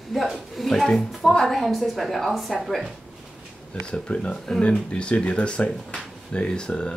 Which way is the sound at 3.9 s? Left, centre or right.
Left.